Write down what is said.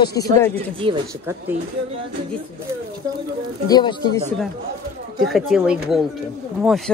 Девочки, сюда идите. Девочек, а ты? Иди сюда. Девочки, иди сюда. Ты хотела иголки. Ой, все.